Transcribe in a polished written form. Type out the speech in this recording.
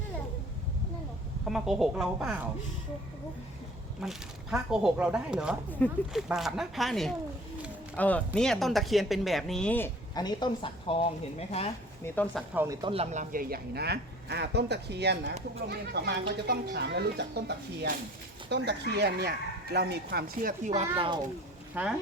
เขามาโกหกเราเปล่า มันพระโกหกเราได้เหรอ บาปนะพระนี่ เออเนี่ยต้นตะเคียนเป็นแบบนี้ อันนี้ต้นสักทองเห็นไหมคะ นี่ต้นสักทองนี่ต้นลำๆใหญ่ๆนะ ต้นตะเคียนนะทุกโรงเรียนเขามาก็จะต้องถามและรู้จักต้นตะเคียน ต้นตะเคียนเนี่ยเรามีความเชื่อที่วัดเราฮะ